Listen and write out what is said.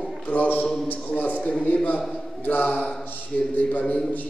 Prosząc o łaskę nieba dla świętej pamięci.